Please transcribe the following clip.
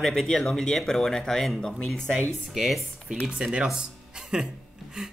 Repetía el 2010, pero bueno, esta vez en 2006, que es Philippe Senderos.